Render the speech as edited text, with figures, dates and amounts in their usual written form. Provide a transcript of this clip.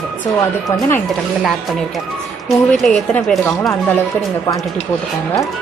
So அதுக்கு வந்து நான் இந்த டம்ளரில் ஆட் பண்ணியிருக்கேன். உங்கள் வீட்டில் எத்தனை பேர் இருக்காங்களோ அந்த அளவுக்கு நீங்கள் குவான்டிட்டி போட்டுக்கோங்க.